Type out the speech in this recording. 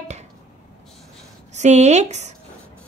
6.